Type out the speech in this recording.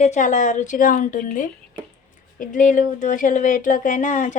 చాలా రుచిగా ఉంటుంది. ఇడ్లీలు, దోశలు వేటిలోకైనా.